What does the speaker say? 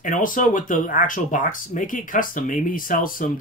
And also with the actual box, make it custom. Maybe sell some